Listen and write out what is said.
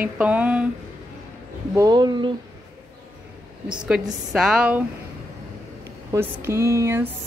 Tem pão, bolo, biscoito de sal, rosquinhas.